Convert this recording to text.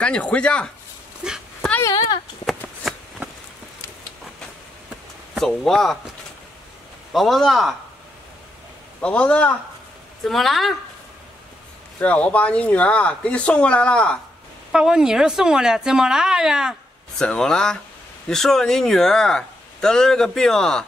赶紧回家。阿元，走吧，老婆子，老婆子，怎么了？这我把你女儿给你送过来了。把我女儿送过来，怎么了，阿元？怎么了？你说说你女儿得了这个病。